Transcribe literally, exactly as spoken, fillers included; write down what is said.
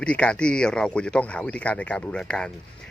วิธีการที่เราควรจะต้องหาวิธีการในการบูรณาการ